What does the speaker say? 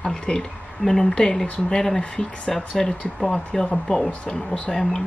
Alltid. Men om det liksom redan är fixat så är det typ bara att göra basen och så är man.